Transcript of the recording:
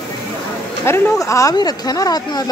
अरे लोग आ भी रखे हैं ना रात में।